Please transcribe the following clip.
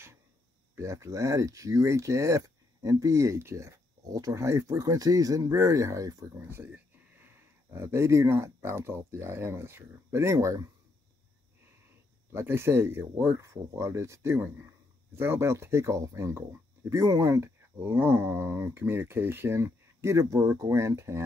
After that, it's UHF and VHF, ultra high frequencies and very high frequencies. They do not bounce off the ionosphere. But anyway, like I say, it works for what it's doing. It's all about takeoff angle. If you want long communication, get a vertical antenna.